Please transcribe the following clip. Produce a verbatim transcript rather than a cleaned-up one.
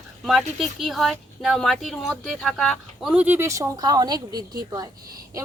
মাটিতে কি হয় না, মাটির মধ্যে থাকা অণুজীবের সংখ্যা অনেক বৃদ্ধি পায়।